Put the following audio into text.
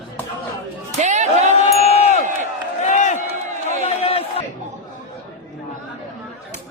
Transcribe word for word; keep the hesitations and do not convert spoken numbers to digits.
ကဲ။